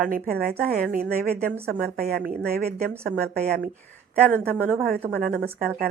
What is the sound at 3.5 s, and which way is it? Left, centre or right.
Speech, right.